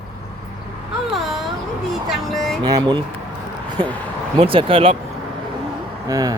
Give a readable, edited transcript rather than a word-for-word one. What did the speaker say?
เอาเหรออุ๊ยดีจังเลย งาหมุน หมุนเสร็จค่อยล็อก